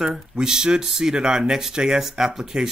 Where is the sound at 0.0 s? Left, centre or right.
Centre.